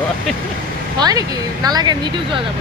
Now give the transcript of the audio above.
হয় নেকি? নালাগে, নিদিও, যোৱা যাব।